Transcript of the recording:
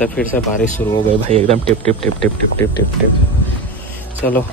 फिर से बारिश शुरू हो गई भाई, एकदम tip tip tip tip tip tip tip tip. चलो।